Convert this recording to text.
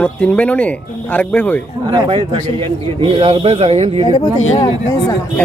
তিন ভাই ননি? আরেক ভাই হই?